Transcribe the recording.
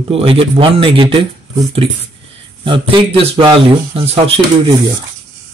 I get 1 negative root 3. Now take this value and substitute it here.